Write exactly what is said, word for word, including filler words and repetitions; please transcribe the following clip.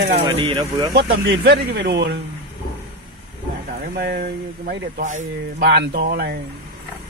Nhưng mà đi nó vướng. Khuất tầm nhìn phết đấy chứ phải đùa. Cả cái máy, cái máy điện thoại bàn to này.